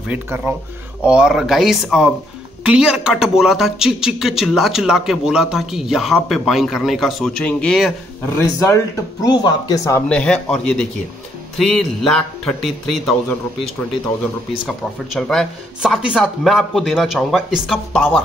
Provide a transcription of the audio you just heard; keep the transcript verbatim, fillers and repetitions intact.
Wait कर रहा हूं। और guys clear cut बोला था, चीख चीख के चिल्ला चिल्ला के बोला था कि यहां पे बाइंग करने का सोचेंगे, रिजल्ट प्रूफ आपके सामने है। और ये देखिए three lakh thirty three thousand rupees, twenty thousand rupees का प्रॉफिट चल रहा है। साथ ही साथ मैं आपको देना चाहूंगा इसका पावर।